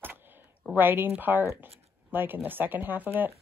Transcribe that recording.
writing part, like in the second half of it.